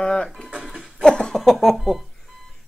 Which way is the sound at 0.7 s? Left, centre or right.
Centre.